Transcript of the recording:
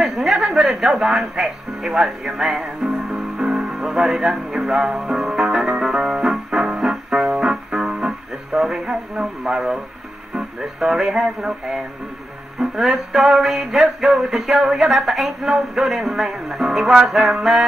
Was nothing but a doggone pest. He was your man, but he done you wrong. This story has no moral. This story has no end. This story just goes to show you that there ain't no good in man. He was her man.